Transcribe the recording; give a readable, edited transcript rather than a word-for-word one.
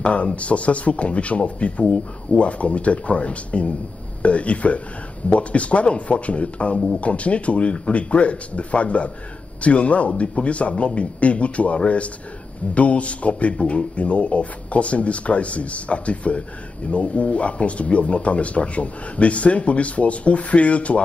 And successful conviction of people who have committed crimes in Ife. But it's quite unfortunate, and we will continue to regret the fact that till now the police have not been able to arrest those culpable, of causing this crisis at Ife, who happens to be of northern extraction. The same police force who failed to